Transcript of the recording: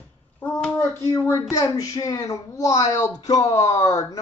Rookie Redemption Wild Card.